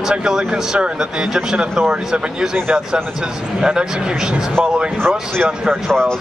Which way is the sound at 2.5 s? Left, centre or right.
Right.